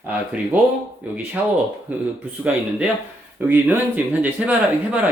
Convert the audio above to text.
그리고 여기 샤워 부스가 있는데요. 여기는 지금 현재 해바라기.